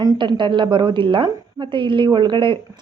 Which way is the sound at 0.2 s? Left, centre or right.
Right.